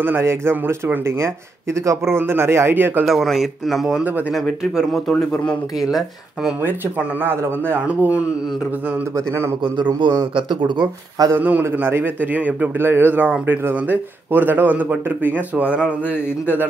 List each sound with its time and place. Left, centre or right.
0.0 s speech: right
3.1 s speech: centre
4.0 s a man's voice: right
4.3 s speech: centre
5.1 s speech: centre
6.6 s a man's voice: right
7.8 s a man's voice: right
9.8 s a man's voice: right
11.3 s a man's voice: right